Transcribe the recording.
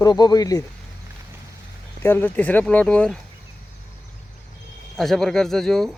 रोपं बघितलीत. त्यानंतर तिसऱ्या प्लॉटवर अशा प्रकारचा जो.